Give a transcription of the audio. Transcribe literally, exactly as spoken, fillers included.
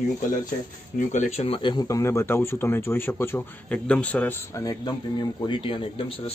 New colour છે new કલેક્શનમાં, એ હું તમને બતાવું છું. તમે જોઈ શકો છો, એકદમ સરસ અને એકદમ પ્રીમિયમ ક્વોલિટી અને એકદમ સરસ.